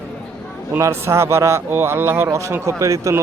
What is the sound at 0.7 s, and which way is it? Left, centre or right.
A man's voice, right.